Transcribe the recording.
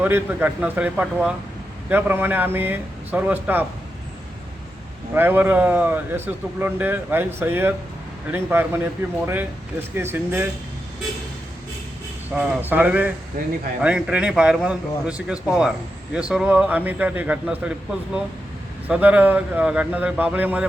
त्वरित घटनास्थळी पाठवा. त्याप्रमाणे आम्ही सर्व staff, driver S S Tuplonde, Rahil Sayyad, leading fireman AP More, SK Shinde, Salve आणि ट्रेनिंग फायरमन ऋषिकेश पवार हे सर्व आम्ही त्या घटनास्थळी पोचलो. सदर घटनास्थळी बाबळीमध्ये.